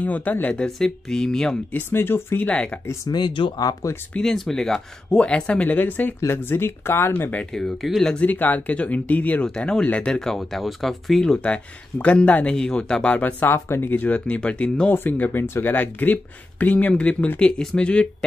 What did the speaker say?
होता लेदर से प्रीमियम। इसमें जो फील आएगा, इसमें जो आपको एक्सपीरियंस मिलेगा वो ऐसा मिलेगा जैसे एक लग्जरी कार में बैठे हुए हो, क्योंकि लग्जरी कार के जो इंटीरियर होता है ना वो लेदर का होता है, उसका फील होता है, गंदा नहीं होता, बार बार साफ करने की जरूरत नहीं पड़ती, नो फिंगरप्रिंट्स वगैरह, grip premium grip मिलती है। इसमें जो ये